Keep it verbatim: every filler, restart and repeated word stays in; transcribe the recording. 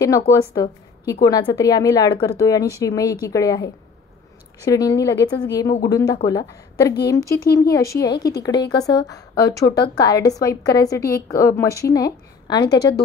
ते नको असतं की कोणाचा तरी आम्ही लाड करतोय आणि श्रीमयी एकीकडे आहे. श्रीनीलनी लगेचच गेम उघडून दाखवला. तर गेमची थीम ही अशी आहे की तिकडे एक असं छोटं कार्ड स्वाईप करायसाठी एक मशीन आहे आणि त्याच्यात.